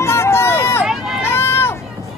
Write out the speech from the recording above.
Go! Go!